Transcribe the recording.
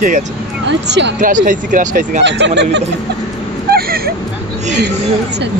ঠিক আছে। আচ্ছা, ক্রাশ খাইছি, ক্রাশ খাইছি গান হচ্ছে মনের ভিতরে। আচ্ছা।